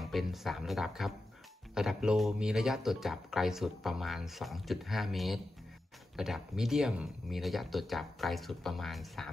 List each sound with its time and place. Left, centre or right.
0.0 s speech: centre